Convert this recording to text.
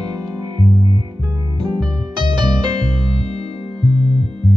(no speech)